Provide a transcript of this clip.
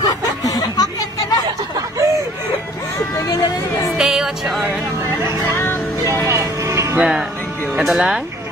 Akyat ka na. Stay what you are. Yeah. Ito lang.